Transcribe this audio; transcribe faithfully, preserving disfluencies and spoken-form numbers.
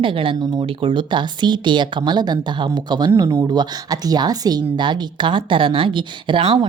ಗಳನ್ನು ನೋಡಿಕೊಳ್ಳುತ್ತಾ ಸೀತೆಯ ಕಮಲದಂತಹ ಮುಖವನ್ನು ನೋಡುವ ಅತಿಯಾಸೆಯಿಂದಾಗಿ ಕಾತರನಾಗಿ ರಾವಣ.